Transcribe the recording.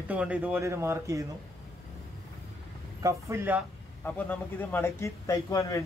ഇട്ടുകൊണ്ട് ഇതുപോലെ ഒരു മാർക്ക് ചെയ്യുന്നു. കഫില്ല, അപ്പോൾ നമുക്കിത് മടക്കി തയ്ക്കുവാൻ വേണ്ടി.